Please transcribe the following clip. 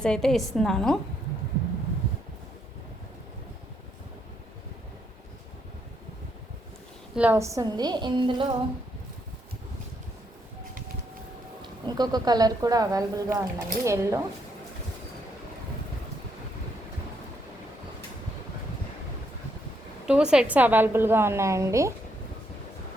అయితే ఇస్తున్నాను. ఇలా వస్తుంది. ఇందులో ఇంకొక కలర్ కూడా అవైలబుల్గా ఉందండి, ఎల్లో. 2 సెట్స్ అవైలబుల్గా ఉన్నాయండి.